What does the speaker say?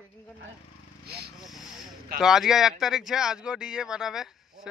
তো আজকে 1 তারিখ છે, আজকেও ডিজে বানাবে।